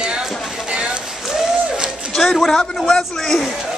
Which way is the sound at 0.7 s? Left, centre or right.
Centre.